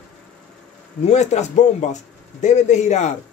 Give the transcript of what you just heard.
Nuestras bombas deben de girar.